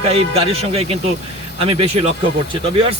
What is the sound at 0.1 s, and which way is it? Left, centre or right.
Speech, right.